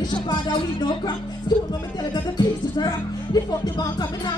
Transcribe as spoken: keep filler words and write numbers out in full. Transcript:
Shop the weed no crack. Stone when me tell them the pieces are rock. Lift up the bank and me.